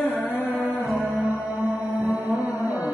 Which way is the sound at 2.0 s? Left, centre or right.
Right.